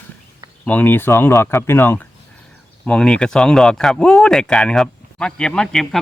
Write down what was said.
มองนี่สองดอกครับพี่น้อง มองนี่ก็สองดอกครับอู้ได้การครับ มาเก็บมาเก็บครับ